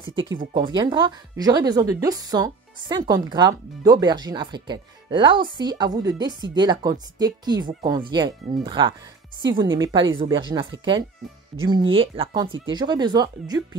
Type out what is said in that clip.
Qui vous conviendra. J'aurai besoin de 250 grammes d'aubergines africaines. Là aussi, à vous de décider la quantité qui vous conviendra. Si vous n'aimez pas les aubergines africaines, diminuez la quantité. J'aurai besoin du